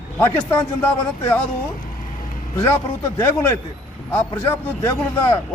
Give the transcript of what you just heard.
ಪಾಕಿಸ್ತಾನ ಜಿಂದಾಬಾದ್ ಅಂತ ಯಾವುದು ಪ್ರಜಾಪ್ರಭುತ್ವ ದೇಗುಲ ಐತಿ, ಆ ಪ್ರಜಾಪ್ರಭುತ್ವ ದೇಗುಲದ.